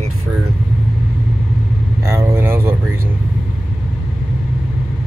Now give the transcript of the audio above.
For I don't really knows what reason.